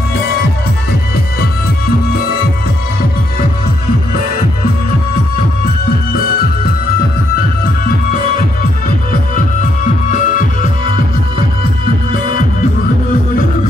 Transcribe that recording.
(no speech)